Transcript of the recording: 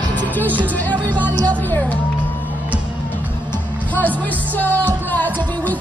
Introduce you to everybody up here, because we're so glad to be with